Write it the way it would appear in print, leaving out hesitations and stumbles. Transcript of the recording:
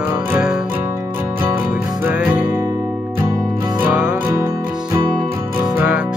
Head, and we fake, farce,